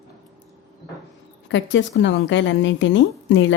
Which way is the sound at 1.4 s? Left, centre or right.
Left.